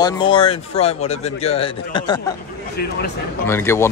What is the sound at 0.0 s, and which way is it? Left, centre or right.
Speech, centre.